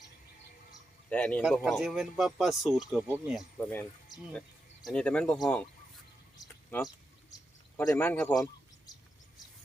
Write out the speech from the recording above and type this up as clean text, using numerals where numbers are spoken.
แต่อันนี้บ่ฮ้อง คันสิแม่นว่าปลาสูตรก็บ่แม่น บ่แม่น อันนี้แต่มันบ่ฮ้องเนาะ พอได้มันครับผม